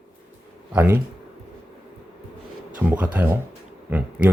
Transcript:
아니, 전부 같아요. 응. 이건.